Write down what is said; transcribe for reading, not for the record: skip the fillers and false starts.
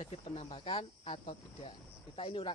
Jadi penampakan atau tidak. Kita ini orang.